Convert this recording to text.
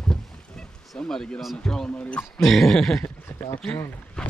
Somebody get on the trolling motor. That's a 5 pounder.